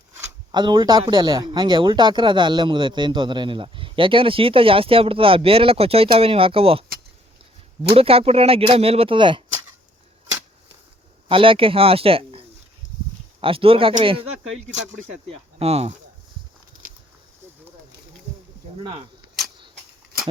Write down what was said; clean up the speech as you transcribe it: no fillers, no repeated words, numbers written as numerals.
ಅದನ್ನ ಉಲ್ಟಾ ಹಾಕ್ಬಿಡಿ ಅಲ್ಲೇ. ಹಾಗೆ ಉಲ್ಟಾ ಹಾಕ್ರೆ ಅದು ಅಲ್ಲೇ ಮುಗ್ದೈತೆ, ಏನು ತೊಂದರೆ ಏನಿಲ್ಲ. ಯಾಕೆಂದರೆ ಶೀತ ಜಾಸ್ತಿ ಆಗ್ಬಿಡ್ತದೆ, ಬೇರೆಲ್ಲ ಕೊಚ್ಚೋಯ್ತಾವೆ. ನೀವು ಹಾಕವು ಬುಡಕ್ಕೆ ಹಾಕ್ಬಿಟ್ರೆ ಅಣ್ಣ ಗಿಡ ಮೇಲೆ ಬರ್ತದೆ. ಅಲ್ಲೇ ಹಾಕಿ. ಹಾಂ, ಅಷ್ಟೇ. ಅಷ್ಟು ದೂರಕ್ಕೆ ಹಾಕ್ರಿ. ಕೈಲಿ ಕಿತ್ತಾಕ್ಬಿಡಿ ಸತ್ಯ. ಹಾಂ. ಅಣ್ಣ.